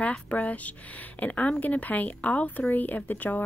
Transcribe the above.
Craft brush, and I'm going to paint all three of the jars.